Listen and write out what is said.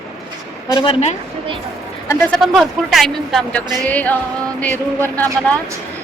बरोबर ना? आणि तसं पण भरपूर टायमिंग होता आमच्याकडे. नेरूळवरनं आम्हाला.